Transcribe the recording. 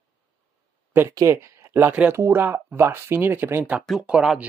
Perché la creatura va a finire che praticamente ha più coraggio.